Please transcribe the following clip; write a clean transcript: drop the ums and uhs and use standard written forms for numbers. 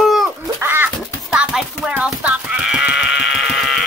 Ah, stop, I swear I'll stop. Ah!